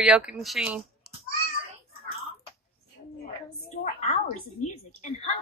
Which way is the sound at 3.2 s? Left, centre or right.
Left.